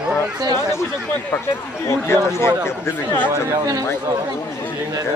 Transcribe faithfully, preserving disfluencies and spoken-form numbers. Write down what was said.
Die pakt.